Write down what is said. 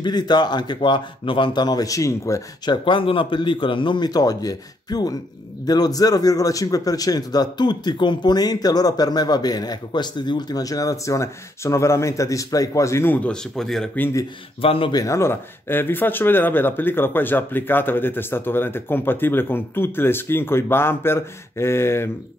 Anche qua 99,5, cioè quando una pellicola non mi toglie più dello 0,5% da tutti i componenti, allora per me va bene. Ecco, queste di ultima generazione sono veramente a display quasi nudo, si può dire, quindi vanno bene. Allora vi faccio vedere, vabbè, la pellicola qua è già applicata, vedete, è stato veramente compatibile con tutte le skin, con i bumper.